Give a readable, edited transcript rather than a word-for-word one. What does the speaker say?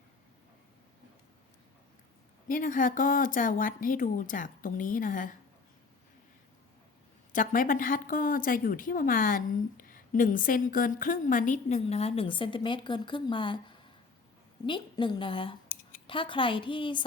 นี่นะคะก็จะวัดให้ดูจากตรงนี้นะคะ จากไม้บรรทัดก็จะอยู่ที่ประมาณ 1 เซนเกินครึ่งมานิดนึงนะคะ1เซนติเมตรเกินครึ่งมา นิดนึงนะคะ ถ้าใครที่